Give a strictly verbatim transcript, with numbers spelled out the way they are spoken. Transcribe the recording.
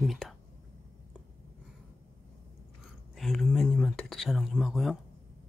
입니다. 네, 룸메님한테도 자랑 좀 하고요.